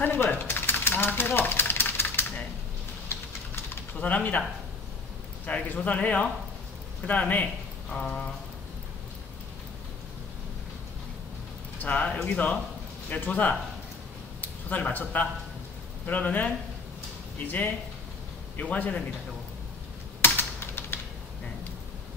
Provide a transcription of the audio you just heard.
하는 거예요. 막 해서 네, 조사를 합니다. 자, 이렇게 조사를 해요. 그 다음에 자, 여기서 내가 조사를 마쳤다. 그러면은 이제 요거 하셔야 됩니다. 요거. 네.